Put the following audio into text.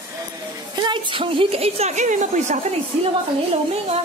Helai chhang hi ka ei chak em em a, pawisa ka nei si lo a, ka lei lo mai ang a.